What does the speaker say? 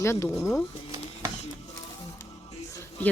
Для дому.